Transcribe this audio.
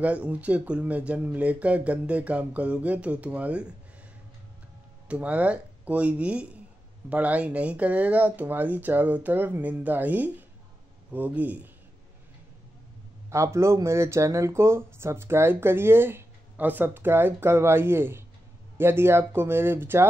अगर ऊंचे कुल में जन्म लेकर गंदे काम करोगे तो तुम्हारा कोई भी बड़ाई नहीं करेगा, तुम्हारी चारों तरफ निंदा ही होगी। आप लोग मेरे चैनल को सब्सक्राइब करिए और सब्सक्राइब करवाइए। यदि आपको मेरे विचार।